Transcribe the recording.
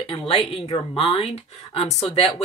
Enlighten your mind, so that way.